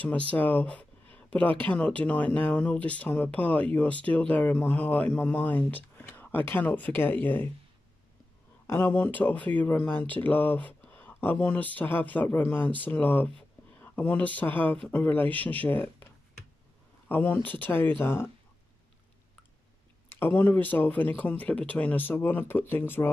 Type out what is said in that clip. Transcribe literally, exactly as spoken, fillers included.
To myself, but I cannot deny it now, and all this time apart, you are still there in my heart, in my mind. I cannot forget you. And I want to offer you romantic love. I want us to have that romance and love. I want us to have a relationship. I want to tell you that. I want to resolve any conflict between us. I want to put things right.